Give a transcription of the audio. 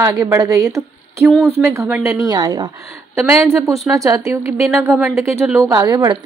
आगे बढ़ गई है, तो क्यों उसमें घमंड नहीं आएगा। तो मैं इनसे पूछना चाहती हूँ कि बिना घमंड के जो लोग आगे बढ़ते।